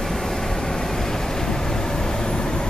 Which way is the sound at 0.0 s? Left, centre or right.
Centre.